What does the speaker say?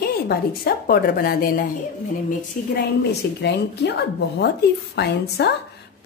बारीक सा पाउडर बना देना है। मैंने मिक्सी ग्राइंड में इसे ग्राइंड किया और बहुत ही फाइन सा।